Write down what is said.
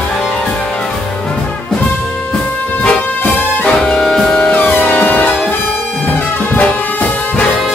(no speech)